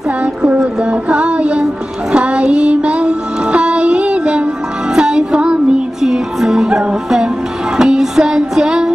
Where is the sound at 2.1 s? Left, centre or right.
Right.